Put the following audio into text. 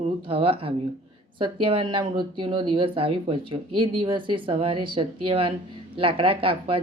પૂરું થવા આવ્યું. સત્યવાનના મૃત્યુનો દિવસ આવી પહોંચ્યો. એ દિવસે સવારે સત્યવાન લાકડા કાપવા.